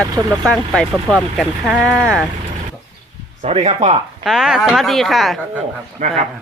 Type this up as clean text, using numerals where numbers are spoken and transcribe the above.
รับชมรับฟังไปพร้อมๆกันค่ะ สวัสดีครับพ่อ ค่ะ สวัสดีค่ะ นะครับ